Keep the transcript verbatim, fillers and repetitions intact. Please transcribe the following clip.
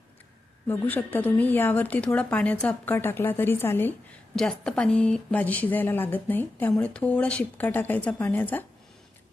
बघू शकता तुम्ही, यावरती थोडा पाण्याचा अपका टाकला तरी चालेल, जास्त पाणी भाजी शिजायला लागत नाही, त्यामुळे थोडा शिपका टाकायचा पाण्याचा.